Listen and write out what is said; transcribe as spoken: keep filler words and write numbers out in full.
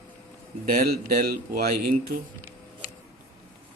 Del del y into.